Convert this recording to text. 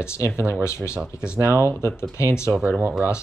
It's infinitely worse for yourself because now that the paint's over, it won't rust.